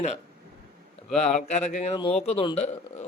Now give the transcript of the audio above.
അപ്പോൾ ആൾക്കാരൊക്കെ ഇങ്ങനെ നോക്കുന്നുണ്ട്.